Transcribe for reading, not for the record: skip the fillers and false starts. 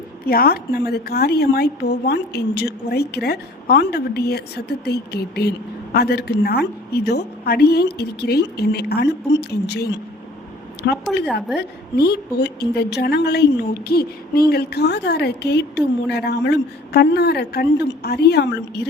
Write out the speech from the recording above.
யார் நமது காரியமாய் போவான் என்று உரைக்கிற ஆண்டவருடைய சத்தத்தை கேட்டேன். அதற்கு நான், இதோ அடியேன் இருக்கிறேன், என்னை அனுப்பும் என்றேன். அப்பொழுது அவர், நீ போய் இந்த ஜனங்களை நோக்கி, நீங்கள் காதார கேட்டும் உணராமலும் கண்ணார கண்டும் அறியாமலும்.